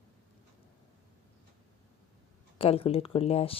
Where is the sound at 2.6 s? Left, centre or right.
Centre.